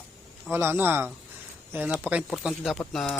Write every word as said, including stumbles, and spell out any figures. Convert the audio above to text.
Wala na. Kaya napaka-importante dapat na.